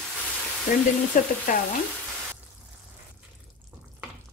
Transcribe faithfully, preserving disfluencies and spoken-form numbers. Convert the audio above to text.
ரெண்டு நிமிஷத்துக்கு ஆகும்.